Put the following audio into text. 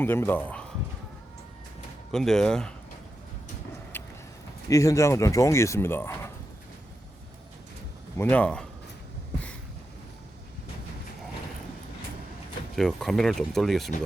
됩니다. 근데 이 현장은 좀 좋은 게 있습니다. 뭐냐? 제가 카메라를 좀 돌리겠습니다.